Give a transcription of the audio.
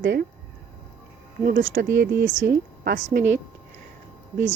নুডলসটা দিয়ে দিয়েছি 5 মিনিট।